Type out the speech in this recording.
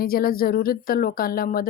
ज्याला जरूरत लोकांना मदत.